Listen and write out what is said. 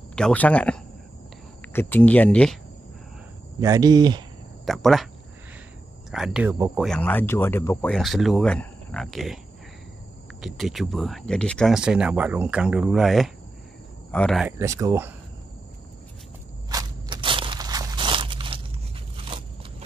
Jauh sangat ketinggian dia. Jadi tak apalah. Ada pokok yang laju, ada pokok yang slow kan. Okey. Kita cuba. Jadi sekarang saya nak buat longkang dululah eh. Alright, let's go.